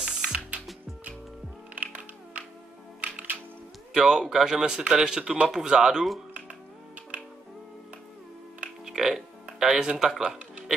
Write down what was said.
Jo, ukážeme si tady ještě tu mapu vzadu. Počkej, já jezdím takhle.